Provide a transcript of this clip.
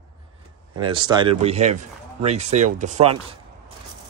And as stated, we have resealed the front.